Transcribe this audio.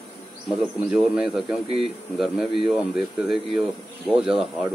मतलब कमज़ोर नहीं था, क्योंकि घर में भी जो हम देखते थे कि वो बहुत ज़्यादा हार्ड।